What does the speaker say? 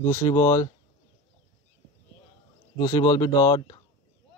दूसरी बॉल भी डॉट।